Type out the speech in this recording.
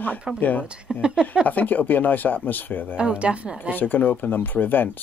I probably would. Yeah. I think it'll be a nice atmosphere there. Oh, definitely. Because they're going to open them for events.